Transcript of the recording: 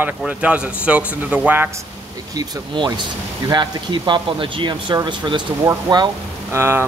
What it does, it soaks into the wax, it keeps it moist. You have to keep up on the GM service for this to work well.